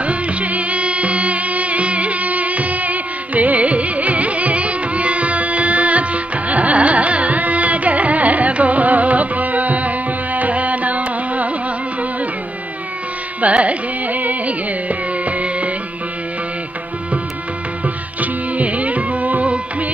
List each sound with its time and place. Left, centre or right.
0.0 s music: right
13.4 s carnatic music: right
17.8 s music: right